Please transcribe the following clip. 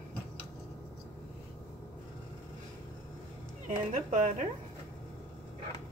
And the butter.